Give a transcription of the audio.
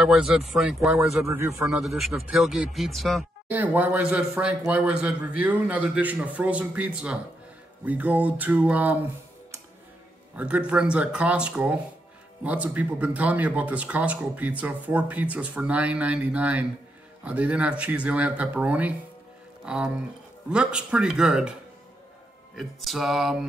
YYZ Frank, YYZ Review for another edition of Tailgate Pizza. Hey, YYZ Frank, YYZ Review, another edition of Frozen Pizza. We go to our good friends at Costco. Lots of people have been telling me about this Costco pizza, 4 pizzas for $9.99. They didn't have cheese, they only had pepperoni. Looks pretty good. It's